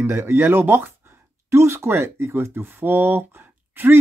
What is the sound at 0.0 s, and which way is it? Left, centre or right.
Speech, right.